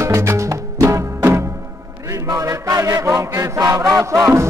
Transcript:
Ritmo del callejón, que sabroso.